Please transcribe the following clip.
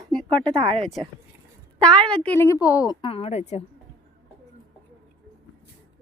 കൊട്ട താഴെ വെച്ചോ. താഴെ വെക്കില്ലെങ്കിൽ പോവും. ആ, അവിടെ വെച്ചോ.